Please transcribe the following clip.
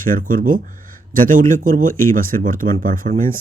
Share করব, যাতে উল্লেখ করব এই বাসের বর্তমান পারফরমেন্স।